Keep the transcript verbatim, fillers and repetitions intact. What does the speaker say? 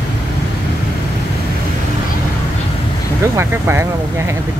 Trước mặt các bạn là một nhà hàng thịt.